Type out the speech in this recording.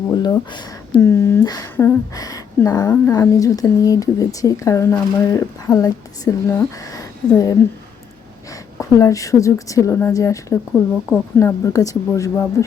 বললো না, আমি জুতো নিয়ে ঢুকেছি, কারণ আমার ভালো লাগতেছিল না, খোলার সুযোগ ছিল না যে আসলে খুলবো কখন, আব্বুর কাছে বসবো। আব্বু।